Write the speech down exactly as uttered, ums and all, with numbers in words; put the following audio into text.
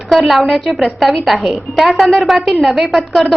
कर लावण्याचे प्रस्तावित आहे. त्या संदर्भातील नवे पथकर.